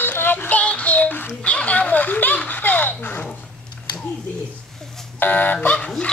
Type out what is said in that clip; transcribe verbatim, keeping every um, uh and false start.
Uh, thank you. You're Elmo's best friend. What is this?